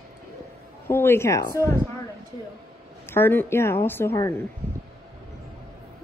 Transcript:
Holy cow. So has Harden, too. Harden, yeah, also Harden.